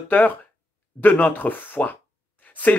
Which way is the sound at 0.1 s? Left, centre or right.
Left.